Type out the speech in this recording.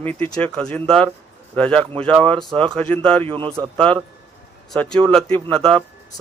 समितीचे खजिनदार रजाक मुजावर, सहखजिनदार युनुस अत्तार, सचिव लतीफ नदाफ.